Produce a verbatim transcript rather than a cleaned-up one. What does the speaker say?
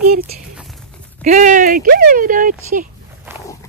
Get it. Good girl, Archie.